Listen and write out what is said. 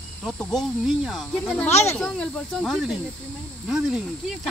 Toto, vos, niña. Quítale el bolsón, quítale primero. Madeline.